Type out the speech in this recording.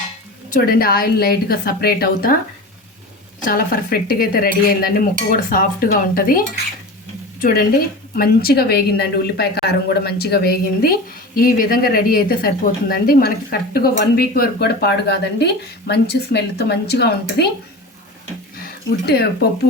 చూడండి, ఆయిల్ లైట్గా సపరేట్ అవుతా చాలా పర్ఫెక్ట్గా అయితే రెడీ అయిందండి. ముక్క కూడా సాఫ్ట్గా ఉంటుంది. చూడండి, మంచిగా వేగిందండి. ఉల్లిపాయ కారం కూడా మంచిగా వేగింది. ఈ విధంగా రెడీ అయితే సరిపోతుందండి. మనకి కరెక్ట్గా 1 వీక్ వరకు కూడా పాడు కాదండి. మంచి స్మెల్తో మంచిగా ఉంటుంది. ఉట్టి పప్పు.